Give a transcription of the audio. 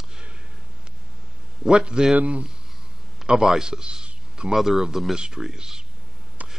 What then of Isis, the mother of the mysteries?